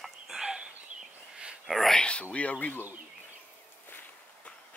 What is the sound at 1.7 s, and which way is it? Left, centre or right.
Speech, centre.